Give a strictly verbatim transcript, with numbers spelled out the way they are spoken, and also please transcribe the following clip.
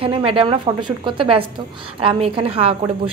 এখানে ম্যাডামরা ফটোশ্যুট করতে ব্যস্ত, আর আমি এখানে হাঁ করে বসে।